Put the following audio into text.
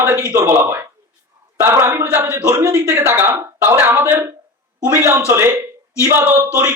আমাদেরকে ইতর বলা হয়। তারপর আমি বলি যে আপনি যে ধর্মীয় দিক থেকে তাকান, তাহলে আমাদের কুমিল্লা অঞ্চলে ইবাদত।